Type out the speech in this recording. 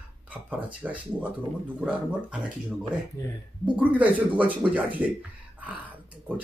파파라치가 신고가 들어오면 누구라는 걸 안 알려주는 거래. 예. 뭐 그런 게 다 있어요. 누가 친구인지 알지. 아, 골치.